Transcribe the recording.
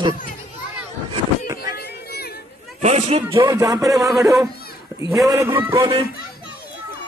First group जो जहां पर है वहां खड़े हो। ये वाला ग्रुप कौन है?